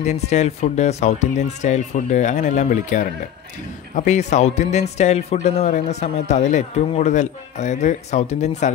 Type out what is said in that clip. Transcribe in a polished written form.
Indian style food, South Indian style food അങ്ങനെയെല്ലാം വിളിക്കാറുണ്ട്. അപ്പോൾ ഈ south Indian style food എന്ന് പറയുന്ന സമയത്ത് അതിൽ ഏറ്റവും കൂടുതൽ, അതായത് സൗത്ത് ഇന്ത്യൻസ്.